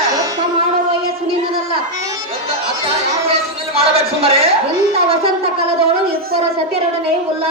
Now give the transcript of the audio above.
ಯುದ್ಧ ಮಾಡುವ ವಯಸ್ಸು ನಿನ್ನದಲ್ಲ. ಅದು ಯಾವ ವಯಸ್ಸಿನಲ್ಲಿ ಮಾಡಬೇಕು ಸುಮಾರೇ? ಎಂತ ವಸಂತ ಕಾಲದೋಳು ಇಬ್ಬರ ಸತಿಯರೊಡನೆ ಉಲ್ಲಾಸ.